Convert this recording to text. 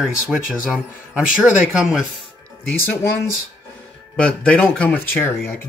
Switches. I'm sure they come with decent ones, but they don't come with Cherry. I can